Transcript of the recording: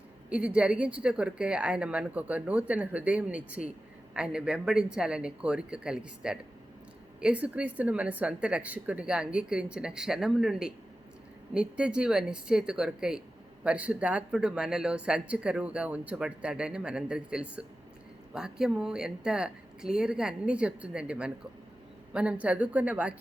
ఇది జరిగించుట కొరకే ఆయన మనకు ఒక నూతన హృదయంనిచ్చి ఆయన వెంబడించాలనే కోరిక కలిగిస్తాడు. యేసుక్రీస్తును మన సొంత రక్షకునిగా అంగీకరించిన క్షణం నుండి నిత్య జీవ నిశ్చయిత కొరకై పరిశుద్ధాత్ముడు మనలో సంచకరువుగా ఉంచబడతాడని మనందరికీ తెలుసు. వాక్యము ఎంత క్లియర్గా అన్నీ చెప్తుందండి మనకు. మనం చదువుకున్న వాక్యం.